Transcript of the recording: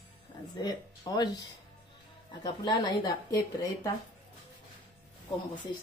Fazer hoje. A capulana ainda é preta, como vocês